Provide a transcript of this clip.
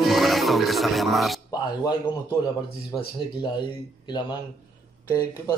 Un corazón que sabe amar. Pa, igual como estuvo la participación de Killaman. ¿Qué pasó?